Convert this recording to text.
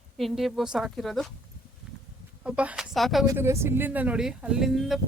ಇಂಡಿ ಬೋಸ್ ಹಾಕಿರೋದು. ಅಪ್ಪ, ಸಾಕಾಗೋಯ್ತು ಗೈಸ್. ಇಲ್ಲಿಂದ ನೋಡಿ, ಅಲ್ಲಿಂದ.